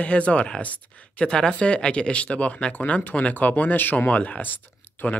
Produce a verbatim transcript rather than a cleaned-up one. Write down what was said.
هزار هست که طرف اگه اشتباه نکنم تونکابون شمال هست.